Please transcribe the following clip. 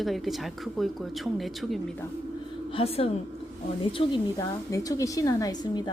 이렇게 잘 크고 있고요. 총 4촉입니다. 화성 4촉입니다. 4촉에 신 하나 있습니다.